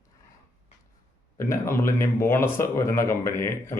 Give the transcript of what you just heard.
പിന്നെ നമ്മളിനി ബോണസ് വരുന്ന കമ്പനി.